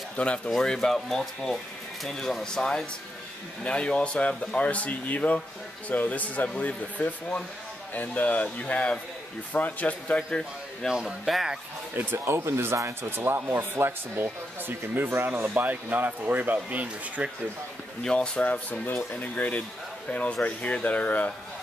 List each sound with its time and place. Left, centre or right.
0.1 s speech: centre
10.9 s speech: centre
12.0 s speech: right
15.0 s speech: right
18.0 s speech: centre